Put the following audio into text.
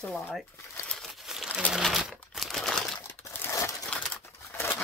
Delight. And